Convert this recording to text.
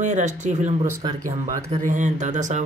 राष्ट्रीय फिल्म पुरस्कार की हम बात कर रहे हैं। दादा साहब।